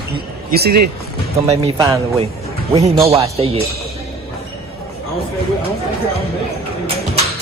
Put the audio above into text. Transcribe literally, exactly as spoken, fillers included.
You, you see this? Gonna make me find a way. Where he know where I stay at. I don't stay with. I don't stay here. I'm